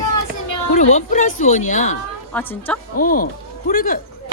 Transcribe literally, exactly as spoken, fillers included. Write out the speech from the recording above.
그래, one plus one이야. 아, 진짜? 어, 고래가.